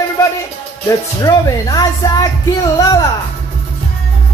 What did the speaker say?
Everybody, that's Robin Isaac Kilala.